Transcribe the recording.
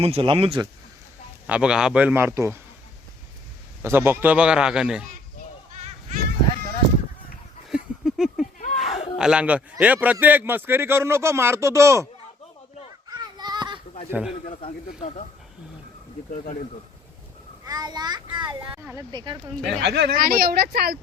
लांबून चल, लांबून चल. हा बघा, हा बैल मारतो कसा बघतोय बघा रागाने. आला अंग. ए प्रत्येक मस्करी करू नको, मारतो तो. चला. हालत बेकार करून दिली. आणि एवढं चाल.